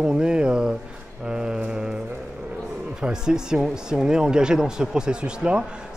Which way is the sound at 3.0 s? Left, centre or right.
Centre.